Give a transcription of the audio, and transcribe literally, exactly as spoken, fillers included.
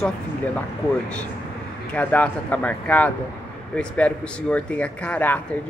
Sua filha na corte, que a data está marcada, eu espero que o senhor tenha caráter de